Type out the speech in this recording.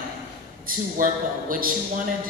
To work on what you want to